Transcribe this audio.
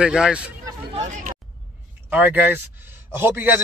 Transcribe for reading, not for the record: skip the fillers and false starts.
Hey guys. All right, guys. I hope you guys